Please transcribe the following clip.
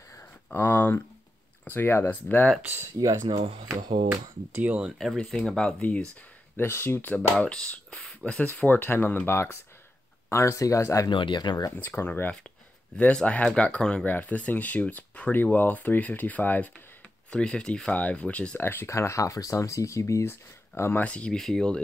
So yeah, that's that. You guys know the whole deal and everything about these. This shoots about, it says 410 on the box. Honestly, guys, I have no idea. I've never gotten this chronographed. This, I have got chronographed. This thing shoots pretty well, 355, 355, which is actually kind of hot for some CQBs. My CQB field